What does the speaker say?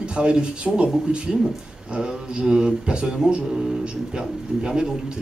De travail de fiction dans beaucoup de films. Personnellement, je me permets d'en douter.